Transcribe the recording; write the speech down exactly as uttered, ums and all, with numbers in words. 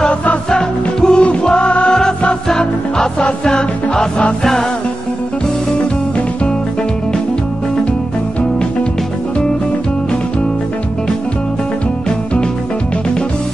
Assassin, pouvoir assassin, assassin, assassin.